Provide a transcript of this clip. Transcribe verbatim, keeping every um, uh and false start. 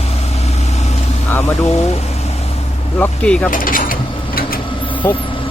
อ่ามาดูล็อกกี้ครับ หก